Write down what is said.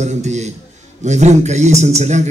Pe ei. Noi vrem ca ei să înțeleagă.